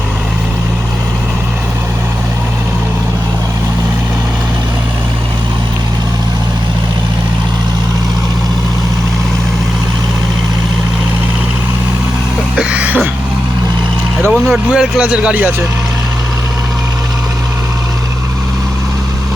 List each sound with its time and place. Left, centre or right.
12.5 s a sound: centre
14.3 s vehicle: centre
14.7 s speech: centre